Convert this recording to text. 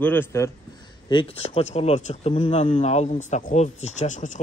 Көрөсүздөр, эки тиш кочкорлор чыкты. Мындан алдыңкысында козу тиш жаш кочкор.